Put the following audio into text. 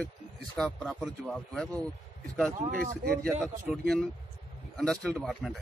इसका प्रॉपर जवाब जो है वो इसका, क्योंकि इस एरिया का custodian industrial department है।